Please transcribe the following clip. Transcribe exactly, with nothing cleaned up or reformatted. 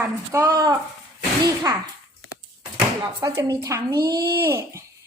ก็นี่ค่ะ เราก็จะมีถังนี้